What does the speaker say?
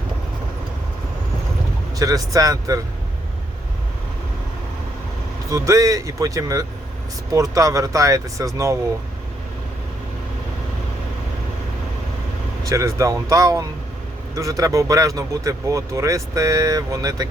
Через центр туди, і потім з порта вертаєтеся знову через downtown. Дуже треба обережно бути, бо туристи, вони такі.